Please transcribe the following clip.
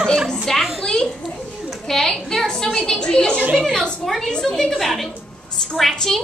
Exactly. Okay? There are so many things you use your fingernails for and you just don't think about it. Scratching.